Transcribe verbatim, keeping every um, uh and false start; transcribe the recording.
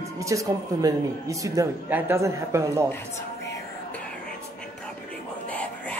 You just complimented me. You should know that doesn't happen a lot. That's a rare occurrence and probably will never